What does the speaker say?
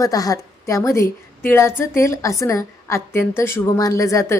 आहात त्यामध्ये तिळाचं तेल असणं अत्यंत शुभ मानलं जातं.